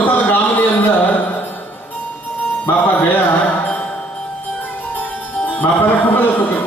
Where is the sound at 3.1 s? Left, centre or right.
Left.